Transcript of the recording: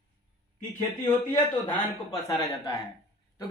की खेती होती है तो धान को पसारा जाता है। तो।